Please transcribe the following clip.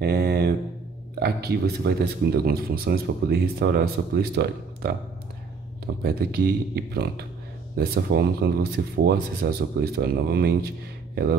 Aqui você vai estar escolhendo algumas funções para poder restaurar a sua Play Store, tá? Então aperta aqui e pronto. Dessa forma, quando você for acessar a sua Play Store novamente, ela